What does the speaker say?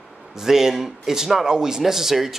then it's not always necessary to